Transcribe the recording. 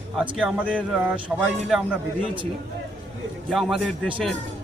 আজকে আমাদের সবাই মিলে আমরা বেরিয়েছি যে আমাদের দেশের।